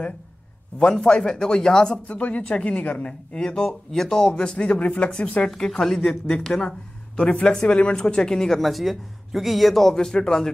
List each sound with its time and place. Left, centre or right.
1.0 s speech: centre
2.0 s speech: left